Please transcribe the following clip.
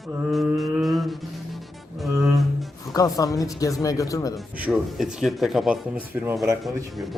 Furkan, sen beni hiç gezmeye götürmedin. Şu etikette kapattığımız firma bırakmadı ki bir.